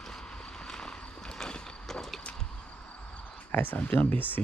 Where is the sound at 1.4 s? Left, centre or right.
Centre.